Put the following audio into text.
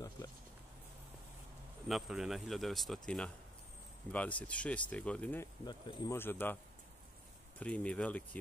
Dakle, napravljena je 1926. godine, dakle, i može da primi veliki